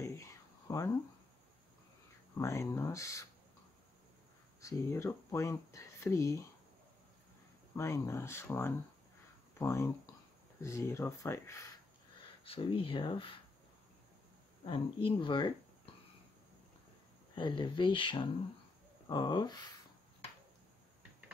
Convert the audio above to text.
1 minus 0.3 minus 1.05. So we have an invert elevation of